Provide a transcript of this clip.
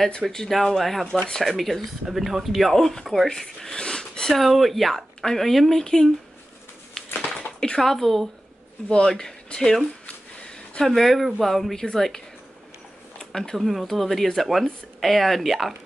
Which now I have less time because I've been talking to y'all, of course. So yeah, I am making a travel vlog too. So I'm very overwhelmed because like I'm filming multiple videos at once, and yeah.